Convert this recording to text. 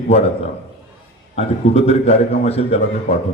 वाडाचा आणि कुठंतरी कार्यक्रम असेल त्याला मी पाठवून.